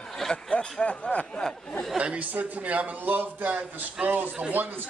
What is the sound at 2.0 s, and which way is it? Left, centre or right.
Chuckle, right.